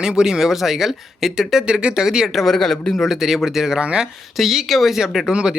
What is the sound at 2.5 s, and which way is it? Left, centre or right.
Speech, centre.